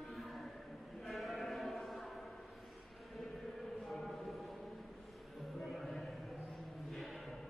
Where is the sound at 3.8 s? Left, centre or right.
Centre.